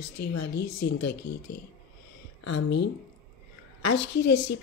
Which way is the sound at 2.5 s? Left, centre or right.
Left.